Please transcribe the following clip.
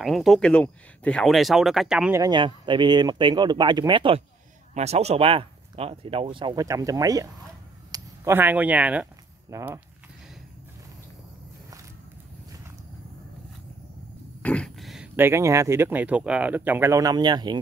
Thẳng tuốt kia luôn. Thì hậu này sâu đó cả trăm nha cả nhà, tại vì mặt tiền có được 30 mét thôi mà 6 sào 3 đó thì đâu sâu có trăm trăm mấy. Có hai ngôi nhà nữa đó. Đây cả nhà, thì đất này thuộc đất trồng cây lâu năm nha. Hiện.